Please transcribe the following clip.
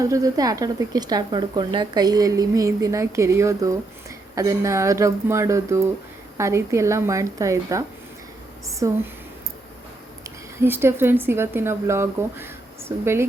ಅದ್ರ ಜೊತೆ ಆಟ ಆಡೋದಕ್ಕೆ ಸ್ಟಾರ್ಟ್ ಮಾಡಿಕೊಂಡ. ಕೈಯಲ್ಲಿ ಮೆಹಂದಿನ ಕೆರೆಯೋದು, ಅದನ್ನು ರಬ್ ಮಾಡೋದು, ಆ ರೀತಿ ಎಲ್ಲ ಮಾಡ್ತಾಯಿದ್ದ. ಸೊ ಇಷ್ಟೇ ಫ್ರೆಂಡ್ಸ್ ಇವತ್ತಿನ ವ್ಲಾಗು. ಸೊ ಬೆಳಿಗ್ಗೆ.